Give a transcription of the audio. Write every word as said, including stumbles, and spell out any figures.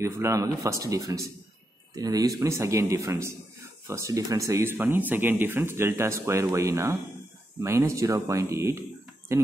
இது ஃபுல்லாக நமக்கு ஃபஸ்ட் டிஃப்ரென்ஸ். இதை யூஸ் பண்ணி second difference, first டிஃப்ரென்ஸை use பண்ணி second difference delta square ஒய்னா minus zero point eight. Then.